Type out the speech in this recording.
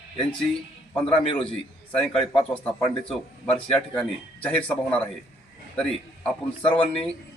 यांची 15 मे रोजी सायंकाळी 5 वाजता पांडे चौक, बार्शी या ठिकाणी जाहीर सभा होणार आहे. तरी आपण सर्वांनी.